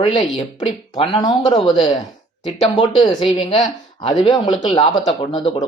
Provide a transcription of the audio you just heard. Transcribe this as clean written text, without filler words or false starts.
தொழிலை எப்படி பண்ணணுங்கிற ஒரு திட்டம் போட்டு செய்வீங்க. அதுவே உங்களுக்கு லாபத்தை கொண்டு வந்து கொடுக்கும்.